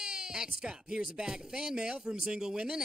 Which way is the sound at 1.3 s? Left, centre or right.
Right.